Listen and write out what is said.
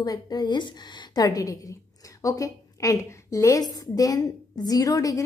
Vector is 30 degree. Okay, and less than 0 degree.